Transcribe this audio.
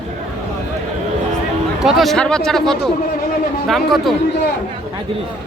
কত সার বাচ্চাটা কত দাম কত?